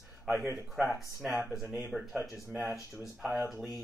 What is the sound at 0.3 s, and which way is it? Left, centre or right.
Speech, right.